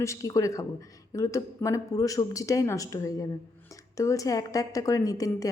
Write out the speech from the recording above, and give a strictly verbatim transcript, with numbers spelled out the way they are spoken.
কী করে খাবো, এগুলো তো মানে পুরো সবজিটাই নষ্ট হয়ে যাবে। তো বলছে একটা একটা করে নিতে নিতে।